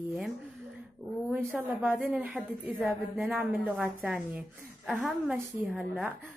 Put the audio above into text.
وإن شاء الله بعدين نحدد إذا بدنا نعمل لغة تانية. أهم شي هلأ.